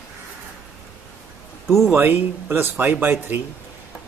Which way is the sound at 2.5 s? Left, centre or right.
Right.